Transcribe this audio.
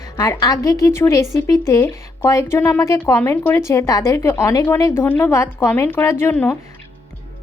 আর আগে কিছু রেসিপিতে কয়েকজন আমাকে কমেন্ট করেছে, তাদেরকে অনেক অনেক ধন্যবাদ কমেন্ট করার জন্য।